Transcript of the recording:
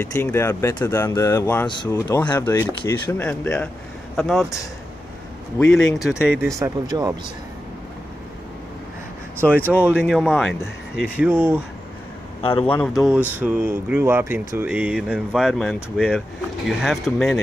Think they are better than the ones who don't have the education and they are not willing to take this type of jobs. So it's all in your mind. If you are one of those who grew up into an environment where you have to manage.